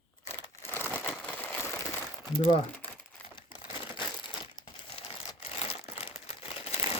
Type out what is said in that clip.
Два.